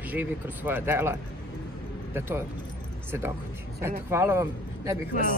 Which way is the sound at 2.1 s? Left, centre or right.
Centre.